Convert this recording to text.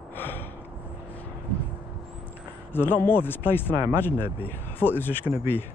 There's a lot more of this place than I imagined there'd be. I thought it was just going to be